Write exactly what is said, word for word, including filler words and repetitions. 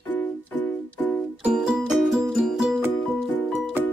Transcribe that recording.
(no speech)